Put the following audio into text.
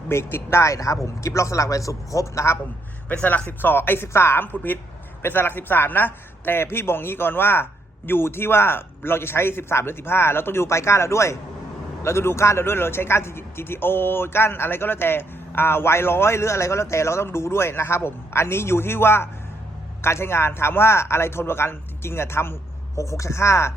เบรกติดได้นะครับผมกิ๊บล็อกสลักแหวนสุบครบนะครับผมเป็นสลัก 12ไอ้13พูดผิดเป็นสลัก 13 นะ แต่พี่บอกงี้ก่อนว่าอยู่ที่ว่าเราจะใช้ 13 หรือ 15 เราต้องดูปลายก้านเราด้วย เราต้องดูก้านเราด้วยเราใช้ก้าน GTO ก้านอะไรก็แล้วแต่Y100หรืออะไรก็แล้วแต่เราต้องดูด้วยนะครับผมอันนี้อยู่ที่ว่าการใช้งานถามว่าอะไรทนกว่ากันจริงๆอะทำ66ชัก5